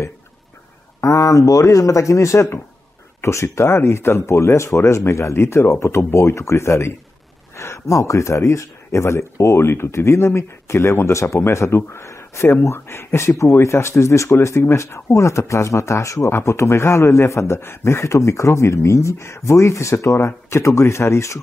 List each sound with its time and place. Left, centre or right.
1.0 s speech: left
16.3 s speech: left